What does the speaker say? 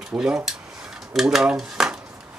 Controller oder